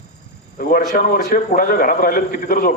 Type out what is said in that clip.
वर्षानुवर्षे कुणाच्या घरात राहिलेत, कितीतरी.